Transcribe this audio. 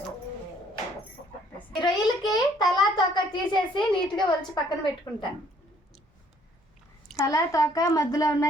ఈ రొయ్యలకి తల తోక తీసేసి నీట్గా ఒలిచి పక్కన పెట్టుకుంటా. తల తోక మధ్యలో ఉన్న.